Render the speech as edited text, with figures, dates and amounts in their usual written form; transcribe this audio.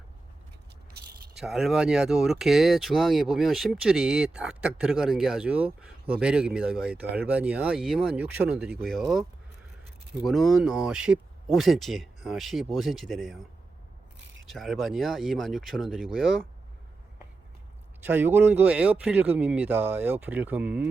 자, 알바니아도 이렇게 중앙에 보면 심줄이 딱딱 들어가는 게 아주 매력입니다. 이 아이도 알바니아 26,000원 드리고요. 이거는 15cm, 15cm 되네요. 자, 알바니아 26,000원 드리고요. 자, 요거는 그 에어프릴 금입니다. 에어프릴 금.